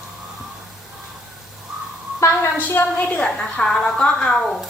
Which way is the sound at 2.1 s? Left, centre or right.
Left.